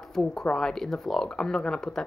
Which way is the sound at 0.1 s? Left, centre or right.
Centre.